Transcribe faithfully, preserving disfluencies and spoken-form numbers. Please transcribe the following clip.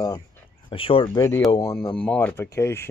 A short video on the modification.